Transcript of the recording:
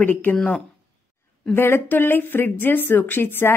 പിടിക്കുന്നു. വെളുത്തുള്ളി ഫ്രിഡ്ജിൽ സൂക്ഷിച്ചാൽ